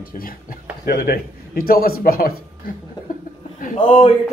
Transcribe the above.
The other day, he told us about. Oh, you're.